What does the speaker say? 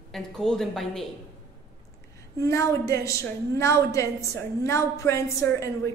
And call them by name. Now Dasher, now Dancer, now Prancer, and we